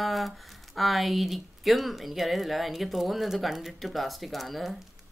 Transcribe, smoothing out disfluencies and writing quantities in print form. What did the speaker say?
ആയിരിക്കും, എനിക്കറിയത്തില്ല. എനിക്ക് തോന്നുന്നത് കണ്ടിട്ട് പ്ലാസ്റ്റിക് ആണ്.